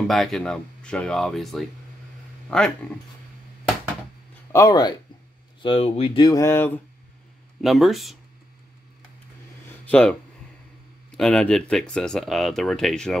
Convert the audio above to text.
Come back and I'll show you, obviously. All right. All right. So we do have numbers. So, and I did fix this, the rotation. I